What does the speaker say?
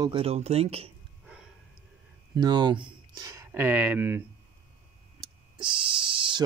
I don't think. No.